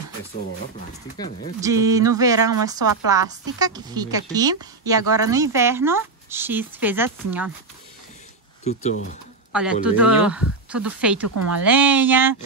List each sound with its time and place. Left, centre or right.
1.1 s speech: centre
1.6 s speech: centre
8.6 s speech: centre
9.5 s speech: centre